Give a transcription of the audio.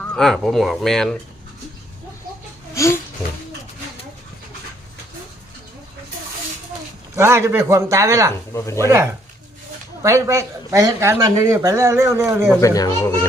ผมหงอกแม่น ว่าจะไปความตายไหมล่ะ บ่เป็นหยัง บ่ได้ ไปเหตุการณ์มันนี่ ไปเร็วเร็วเร็วเร็ว บ่เป็นหยัง บ่เป็นหยัง